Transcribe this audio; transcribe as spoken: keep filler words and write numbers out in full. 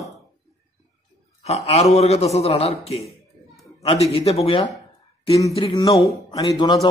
हा आर वर्ग तसाच राहणार के अधिक. इथे बघूया, तीन त्रिक नऊ आणि दोनाचा.